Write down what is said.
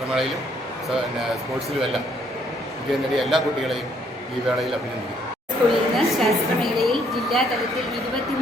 മേളയിലും പിന്നെ സ്പോർട്സിലുമെല്ലാം വിജയം നേടിയ എല്ലാ കുട്ടികളെയും ഈ വേളയിൽ അഭിനന്ദിക്കുന്നു. സ്കൂളിൽ നിന്ന് ശാസ്ത്രമേളയിൽ ജില്ലാതലത്തിൽ 23.